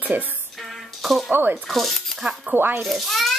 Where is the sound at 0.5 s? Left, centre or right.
Centre.